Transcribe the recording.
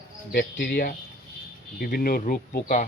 Bacteria, বিভিন্ন রোগ পোকা।